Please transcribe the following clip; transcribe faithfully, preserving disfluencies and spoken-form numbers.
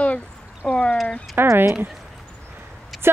Or, or All right.